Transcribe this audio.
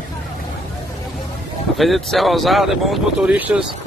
Avenida de Serra Rosada, é bom os motoristas.